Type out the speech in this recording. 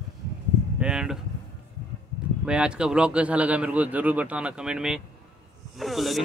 And भाई आज का व्लॉग कैसा लगा मेरे को ज़रूर बताना कमेंट में। मेरे को लगी।